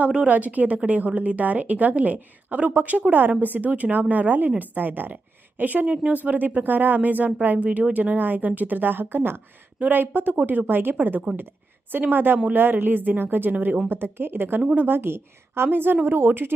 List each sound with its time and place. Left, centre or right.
0.3 s speech: right
5.8 s a woman's voice: right